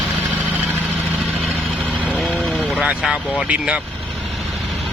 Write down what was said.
โอ้ราชาบอดินนะครับ